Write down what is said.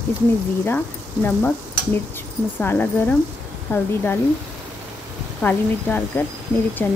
इसमें ज़ीरा, नमक, मिर्च मसाला गरम, हल्दी डाली, काली मिर्च डालकर मेरे चने।